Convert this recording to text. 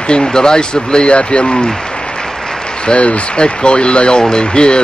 Looking derisively at him, says, "Ecco il leone, here